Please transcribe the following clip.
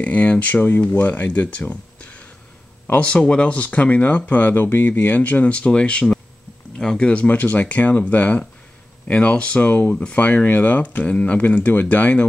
And show you what I did to them. Also, what else is coming up? There'll be the engine installation. I'll get as much as I can of that. And also firing it up, and I'm going to do a dyno.